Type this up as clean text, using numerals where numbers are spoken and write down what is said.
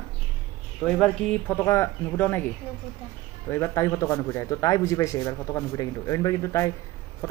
তো এইবাৰ কি ফটকা নুফুটাও নেকি? তো এইবাৰ তাই ফটকা নুফুটায়। তো তাই বুজি পাইছে, এইবাৰ ফটকা নুফুটায়। কিন্তু এইবাৰ কিন্তু তাই।